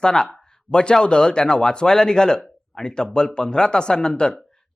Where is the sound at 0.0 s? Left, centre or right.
Centre.